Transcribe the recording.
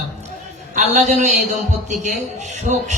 আল্লাহ যেন এই দম্পতিকে সুখ।